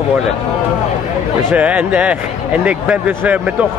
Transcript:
Geworden. Dus, en ik ben dus mijn dochter.